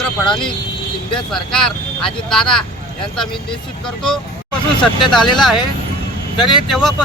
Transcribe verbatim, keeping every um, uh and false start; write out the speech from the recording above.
फडणवीस, शिंदे सरकार, अजितदादा यांचा मी निश्चित करतो. पासून सत्तेत आलेला आहे, तरी तेव्हापासून.